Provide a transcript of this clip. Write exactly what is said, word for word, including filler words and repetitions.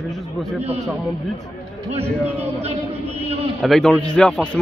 Je vais juste bosser pour que ça remonte vite. Et, euh, voilà. Avec dans le viseur forcément.